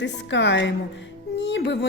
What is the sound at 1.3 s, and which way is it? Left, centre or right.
Music, left.